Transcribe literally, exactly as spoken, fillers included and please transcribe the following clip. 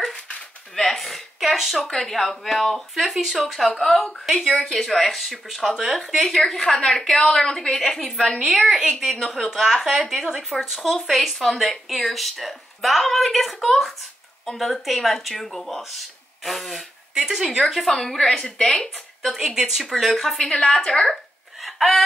Weg. Kerstsokken, die hou ik wel. Fluffy socks hou ik ook. Dit jurkje is wel echt super schattig. Dit jurkje gaat naar de kelder, want ik weet echt niet wanneer ik dit nog wil dragen. Dit had ik voor het schoolfeest van de eerste. Waarom had ik dit gekocht? Omdat het thema jungle was. Dit is een jurkje van mijn moeder en ze denkt dat ik dit super leuk ga vinden later. Uh,